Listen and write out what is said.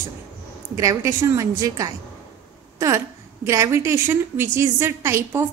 Gravitation म्हणजे काय? तर gravitation, which is the type of